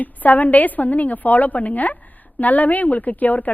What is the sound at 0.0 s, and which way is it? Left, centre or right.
A woman's voice, left.